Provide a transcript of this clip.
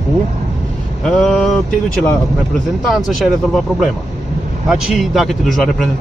Te duce la reprezentanță și ai rezolvat problema. Aici, dacă te duci la reprezentanță,